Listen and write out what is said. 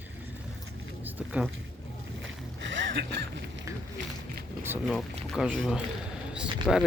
Ось така. Зараз покажу його спереду.